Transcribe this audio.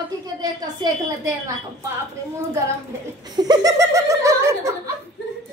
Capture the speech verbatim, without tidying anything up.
लौकी के देख कऽ सेक लेते एना कऽ, बाप रे, मुँह गरम भेल।